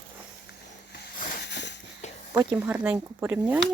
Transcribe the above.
Потім гарненько порівняємо.